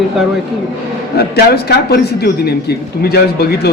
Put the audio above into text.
कारवाई केली. त्यावेळेस काय परिस्थिती होती नेमकी, तुम्ही ज्यावेळेस बघितलं?